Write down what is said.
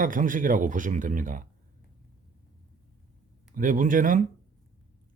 형식이라고 보시면 됩니다. 근데 문제는